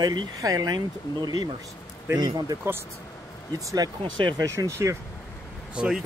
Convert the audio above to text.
Highland no lemurs. They live on the coast. It's like conservation here. So.